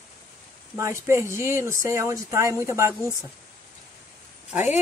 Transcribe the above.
Mas perdi, não sei aonde tá, é muita bagunça. Aí,